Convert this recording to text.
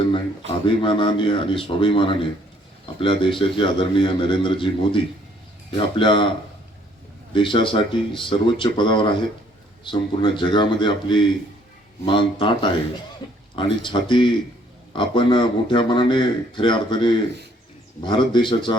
नाही, अभिमानाने आणि स्वाभिमानाने आपल्या देशाचे आदरणीय नरेंद्रजी मोदी हे आपल्या देशासाठी सर्वोच्च पदावर आहेत. संपूर्ण जगामध्ये आपली मान ताट आहे आणि छाती आपण मोठ्या मनाने खऱ्या अर्थाने भारत देशाचा.